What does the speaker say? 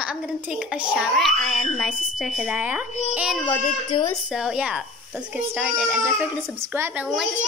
I'm gonna take a shower and my sister Hidaya and what to do. So yeah, let's get started. And don't forget to subscribe and like this.